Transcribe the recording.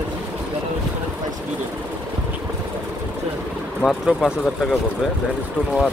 মাত্র 5000 টাকা পড়বে। দেখেন স্টোন।